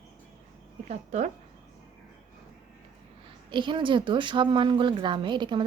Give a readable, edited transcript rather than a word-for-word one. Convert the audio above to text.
71। এখানে যেহেতু সব মানগুলো গ্রামে, এটাকে আমাদের।